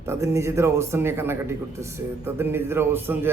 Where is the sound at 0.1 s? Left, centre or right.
Centre.